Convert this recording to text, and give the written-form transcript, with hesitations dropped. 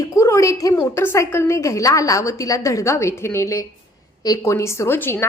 Road येथे मोटरसायकलने घ्यायला आला व तिला धडगाव येथे नेले. 19 रोजी.